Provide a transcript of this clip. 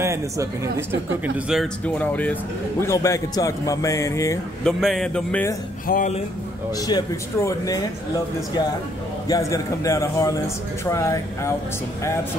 Madness up in here. They still cooking desserts, doing all this. We go back and talk to my man here, the man, the myth, Harlan, chef extraordinaire. Love this guy. You guys got to come down to Harlan's, try out some absolute.